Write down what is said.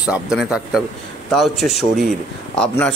সাবধানে থাকতে হবে, তা হচ্ছে শরীর। আপনার।